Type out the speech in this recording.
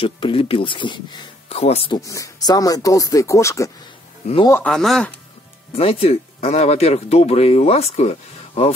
Что-то прилепилось к ней, к хвосту. Самая толстая кошка, но она, знаете, она, во-первых, добрая и ласковая, а